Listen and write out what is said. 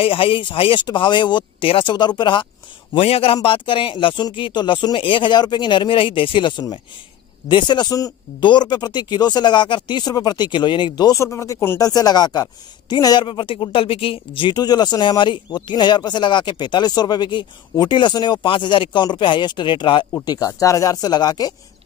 Highest भाव है वो 13-14 रुपये रहा। वहीं अगर हम बात करें लहसुन की तो लहसुन में 1000 रुपये की नरमी रही देसी लहसुन में। देसी लहसुन 2 रुपये प्रति किलो से लगाकर 30 रुपये प्रति किलो यानी 200 रुपये प्रति क्विंटल से लगाकर 3000 रुपये प्रति क्विंटल बिकी। G2 जो लहसुन है हमारी वो 3000 रुपये से लगा के 4500 रुपये बिकी। ऊटी लहसुन है वो 5051 रुपये हाईएस्ट रेट रहा ऊटी का, 4000 से लगा के।